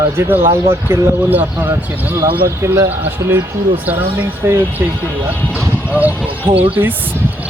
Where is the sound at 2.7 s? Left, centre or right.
Right.